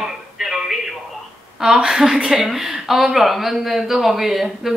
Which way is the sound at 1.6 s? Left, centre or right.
Centre.